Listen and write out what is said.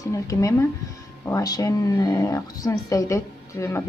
الكمامة، وعشان خصوصا السيدات ما.